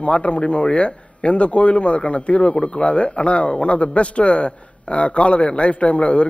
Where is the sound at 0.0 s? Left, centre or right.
Left.